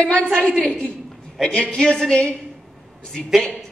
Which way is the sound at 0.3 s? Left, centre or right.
Centre.